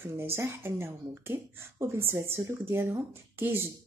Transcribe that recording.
النجاح انه ممكن، وبالنسبة للسلوك ديالهم. كيجد.